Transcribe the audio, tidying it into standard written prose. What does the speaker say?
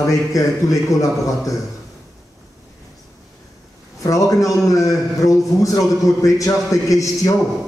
Avec tous les collaborateurs. Fragen an Rolf Huser oder Kurt Betschart, des questions.